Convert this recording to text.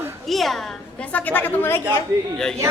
Iya, besok kita ketemu lagi ya. Ya.